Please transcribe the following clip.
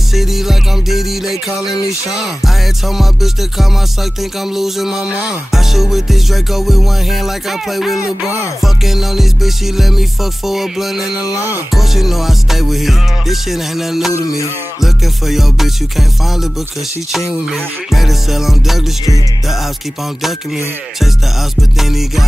City like I'm Diddy, they calling me Sean. I had told my bitch to call my psych, think I'm losing my mind. I shoot with this Draco with one hand like I play with LeBron. Fucking on this bitch, she let me fuck for a blunt and a line. Of course you know I stay with he. This shit ain't nothing new to me. Looking for your bitch, you can't find her because she chain with me. Made a cell on Douglas Street, the ops keep on ducking me. Chase the ops, but then he got